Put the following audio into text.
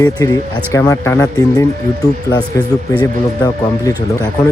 3, আজকে আমার টানা 3 দিন ইউটিউব প্লাস ফেসবুক পেজে ব্লগ দেওয়া কমপ্লিট হলো। এখনো।